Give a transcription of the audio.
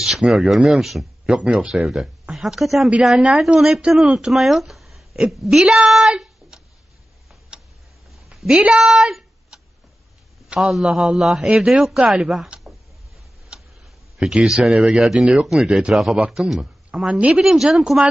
Çıkmıyor, görmüyor musun? Yok mu yoksa evde? Ay, hakikaten Bilal nerede, onu hepten unuttum ayol. Bilal! Bilal! Allah Allah, evde yok galiba. Peki sen eve geldiğinde yok muydu? Etrafa baktın mı? Aman ne bileyim canım, kumar.